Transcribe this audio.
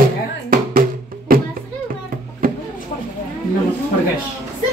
لا ما تفرقعش.